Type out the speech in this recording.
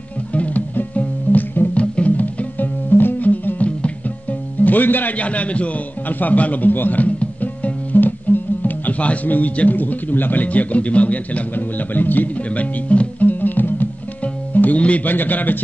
O wi ngara njahanami to Alpha Ba Lobbo Bocar. Alpha Hasimi wi jaɓi, o hokki ɗum labale jeegom ndimaagu, yanti e labngal mum labale jeeɗiɗi ɓe mbaɗɗi. Ɓe ummi Bandiagara ɓe.